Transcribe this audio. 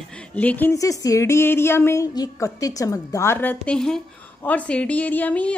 लेकिन इसे shady area में ये पत्ते चमकदार रहते हैं और शेडी एरिया में ये।